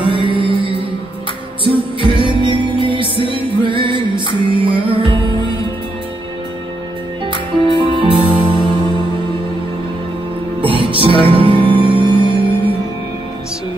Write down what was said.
ทุกคืนยังมีเสียงเพลงเสมอ บอกฉัน